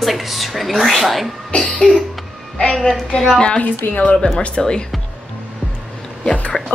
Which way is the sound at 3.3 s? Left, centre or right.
Left.